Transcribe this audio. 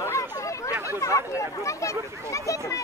Perte de balle, elle a bloqué.